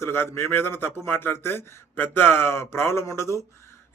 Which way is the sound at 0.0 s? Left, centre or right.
Left.